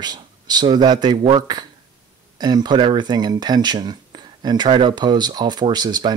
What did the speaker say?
So that they work and put everything in tension and try to oppose all forces by